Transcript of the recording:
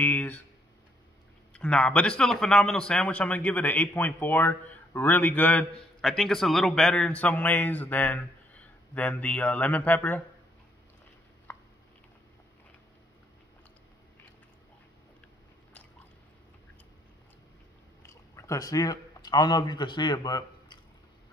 Cheese. Nah, but it's still a phenomenal sandwich. I'm gonna give it an 8.4. Really good. I think it's a little better in some ways than the lemon pepper. You can see it. I don't know if you can see it, but.